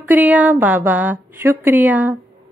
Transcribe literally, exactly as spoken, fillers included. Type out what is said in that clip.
शुक्रिया बाबा, शुक्रिया।